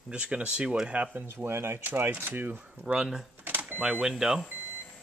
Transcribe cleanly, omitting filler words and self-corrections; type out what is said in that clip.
I'm just going to see what happens when I try to run my window.